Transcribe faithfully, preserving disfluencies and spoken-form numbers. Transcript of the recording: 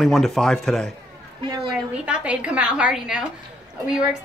twenty-one to five today. No way. We thought they'd come out hard, you know. We were